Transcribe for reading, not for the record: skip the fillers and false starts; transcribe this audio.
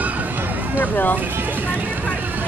Here, Bill.